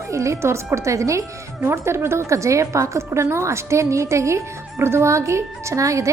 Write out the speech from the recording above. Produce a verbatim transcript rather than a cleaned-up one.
ಇಲ್ಲಿ ತೋರಿಸ್ಕೊಡ್ತಾ ಇದ್ದೀನಿ. ನೋಡ್ತಾ ಇರ್ಬೋದು, ಕಜ್ಜಾಯ ಪಾಕದ ಕೂಡ ಅಷ್ಟೇ ನೀಟಾಗಿ ಮೃದುವಾಗಿ ಚೆನ್ನಾಗಿದೆ.